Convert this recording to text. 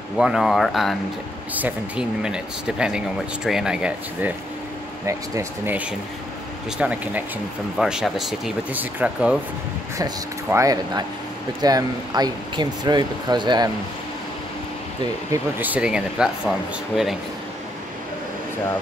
1 hour and 17 minutes, depending on which train I get to the next destination. Just on a connection from Warszawa City, but this is Krakow. It's quiet at night. But I came through because the people are just sitting in the platforms waiting. So